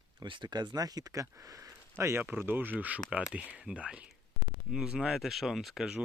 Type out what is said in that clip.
Ось така знахідка, а я продовжую шукати далі. Ну, знаєте, що вам скажу?